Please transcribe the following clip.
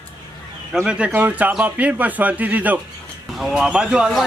ગમે તે કરું, ચા બા પીને પછી શાંતિથી જાઉં. હવે આ બાજુ હાલવા.